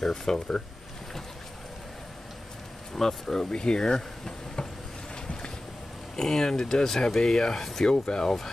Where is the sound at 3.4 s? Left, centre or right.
Left.